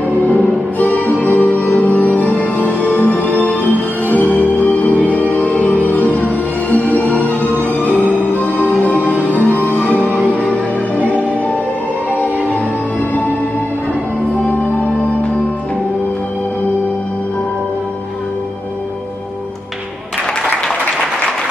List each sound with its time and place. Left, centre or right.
0.3 s music: left
14.5 s music: left